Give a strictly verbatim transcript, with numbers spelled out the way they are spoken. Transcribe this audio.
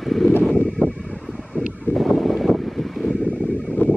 (no speech)